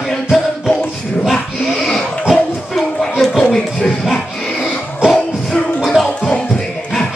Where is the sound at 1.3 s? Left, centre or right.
Centre.